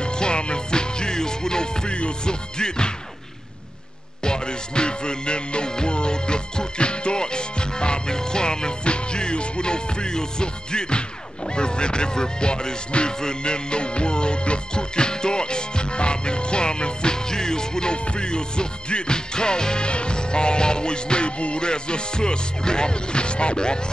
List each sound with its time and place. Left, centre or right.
0.0 s music: left
4.2 s music: left
11.5 s speech: left
17.9 s music: left